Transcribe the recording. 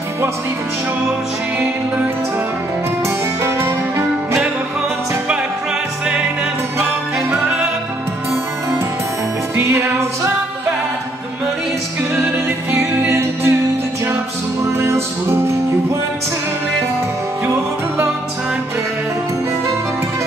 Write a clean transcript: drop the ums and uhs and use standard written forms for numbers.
He wasn't even sure she looked up. Never haunted by a price, they never woke him up. If the hours are bad, the money's good, and if you didn't do the job, someone else would. You weren't to live, you're a long time dead.